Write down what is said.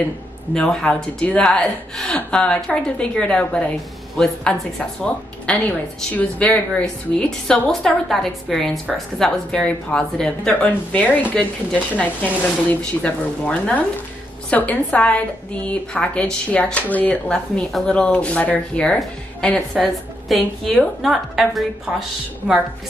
Didn't know how to do that. I tried to figure it out, but I was unsuccessful. Anyways, she was very, very sweet. So we'll start with that experience first because that was very positive. They're in very good condition. I can't even believe she's ever worn them. So inside the package, she actually left me a little letter here, and it says, thank you. Not every Poshmark